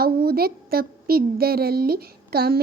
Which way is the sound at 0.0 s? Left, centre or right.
Right.